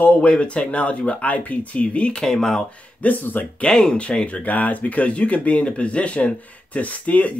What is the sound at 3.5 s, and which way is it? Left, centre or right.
Speech, left.